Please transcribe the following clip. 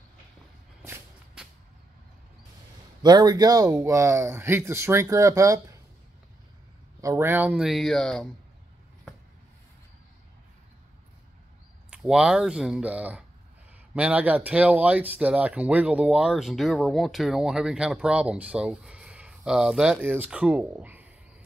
There we go. Heat the shrink wrap up around the wires, and man, I got tail lights that I can wiggle the wires and do whatever I want to, and I won't have any kind of problems. So that is cool.